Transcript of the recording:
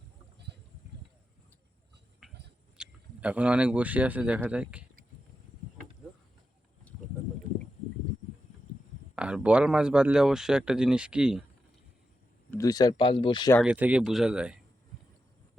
এখন অনেক বসে আছে, দেখা যাক। আর বল মাছ বাঁধলে অবশ্যই একটা জিনিস কি, 2 4 5 বসে আগে থেকে বোঝা যায়।